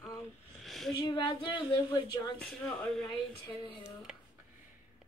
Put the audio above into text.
Would you rather live with John Cena or Ryan Tannehill?